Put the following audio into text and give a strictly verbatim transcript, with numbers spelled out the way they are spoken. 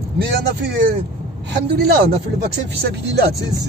Mais on a fait, الحمد لله, on a fait le vaccin في سبيل الله. Tu sais.